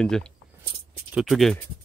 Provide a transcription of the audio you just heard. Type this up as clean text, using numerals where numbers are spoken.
이제 저쪽에.